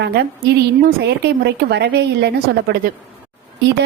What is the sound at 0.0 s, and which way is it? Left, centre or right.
A woman's voice, right.